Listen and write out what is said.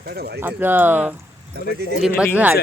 आपलं लिंबाचं झाड.